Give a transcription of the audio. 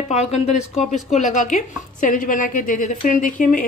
पाव के अंदर इसको आप इसको लगा के सैंडविच बना के दे देते। फ्रेंड देखिए मैं।